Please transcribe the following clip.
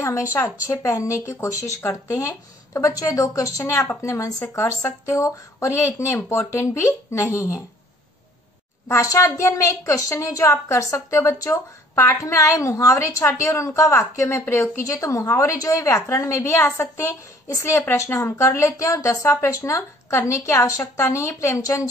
हमेशा अच्छे पहनने की कोशिश करते हैं। तो बच्चों ये दो क्वेश्चन है, आप अपने मन से कर सकते हो और ये इतने इम्पोर्टेंट भी नहीं है। भाषा अध्ययन में एक क्वेश्चन है जो आप कर सकते हो बच्चों। पाठ में आए मुहावरे छाटिए और उनका वाक्यों में प्रयोग कीजिए। तो मुहावरे जो है व्याकरण में भी आ सकते हैं, इसलिए प्रश्न हम कर लेते हैं। और 10वां प्रश्न करने की आवश्यकता नहीं। प्रेमचंद।